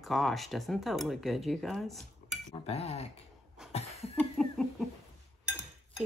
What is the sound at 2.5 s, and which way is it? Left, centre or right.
Speech, centre.